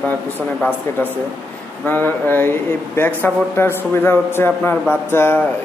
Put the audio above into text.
আপনার পিছনে বাস্কেট আছে। আপনার এই ব্যাক সাপোর্টটার সুবিধা হচ্ছে আপনার বাচ্চা।